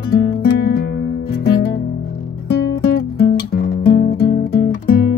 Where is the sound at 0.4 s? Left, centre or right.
Left.